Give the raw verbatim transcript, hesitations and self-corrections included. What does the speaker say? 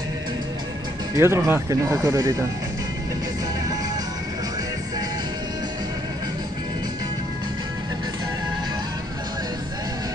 Y otro más que no recuerdo ahorita.